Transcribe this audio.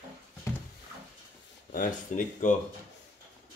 Da ist der Nico.